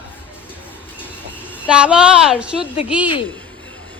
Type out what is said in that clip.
સાવર શુદ્ધ ઘી.